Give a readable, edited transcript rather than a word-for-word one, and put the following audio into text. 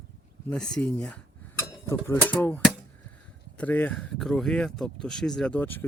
Насіння. То пройшов три круги, тобто 6 рядочків.